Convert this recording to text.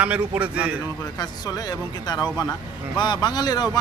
উপরে যে উপরে কাজ চলে এবং কি তারাও বানা বা বাঙালিরাও।